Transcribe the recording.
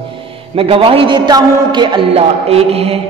मैं गवाही देता हूँ कि अल्लाह एक है।